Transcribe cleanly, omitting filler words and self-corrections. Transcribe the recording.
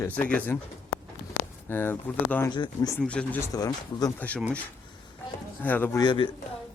Gezin. Burada daha önce Müslüm Gürses Müzesi de varmış. Buradan taşınmış. Herhalde buraya bir